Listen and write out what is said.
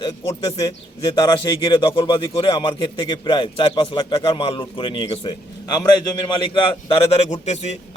করতেছে যে তারা সেই ঘেরে দখলবাজি করে আমার ঘের থেকে প্রায় 4-5 লাখ টাকার মাল লুট করে নিয়ে গেছে। আমরা এই জমির মালিকরা দাঁড়ে দাঁড়ে ঘুরতেছি।